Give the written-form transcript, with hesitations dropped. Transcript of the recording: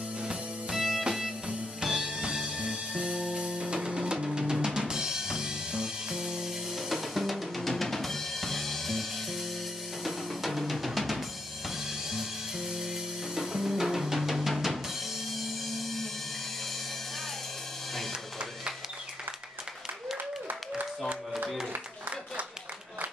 Thanks, everybody. Song by the Beatles.